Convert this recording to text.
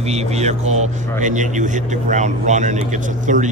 EV vehicle, and yet you hit the ground running. It gets a 30